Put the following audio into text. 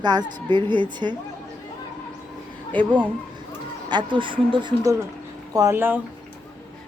গাছ বের হয়েছে এবং এত সুন্দর সুন্দর করলা।